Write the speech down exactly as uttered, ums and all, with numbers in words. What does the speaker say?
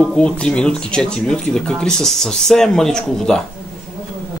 Около три минутки, четири минутки да къкри с съвсем мъничко вода.